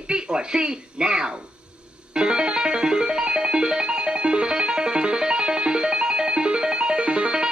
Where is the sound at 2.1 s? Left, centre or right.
Right.